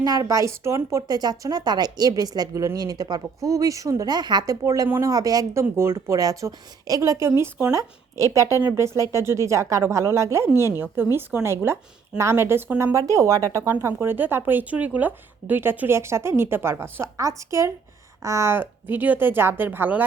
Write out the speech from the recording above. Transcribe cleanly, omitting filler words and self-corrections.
বা স্টোন পরতে চাচ্ছ না, তারা এই ব্রেসলেটগুলো নিয়ে নিতে পারবো। খুবই সুন্দর, হ্যাঁ, হাতে পরলে মনে হবে একদম গোল্ড পরে আছো। এগুলো কেউ মিস করো না। এই প্যাটার্নের ব্রেসলেটটা যদি যা কারো ভালো লাগলে নিয়ে নিও, কেউ মিস করো না এগুলো। নাম, address, phone number দিয়ে অর্ডারটা কনফার্ম করে দিও। তারপর এই চুড়িগুলো দুইটা চুড়ি একসাথে নিতে পারবা। সো আজকের ভিডিওতে যাদের ভালো লাগে।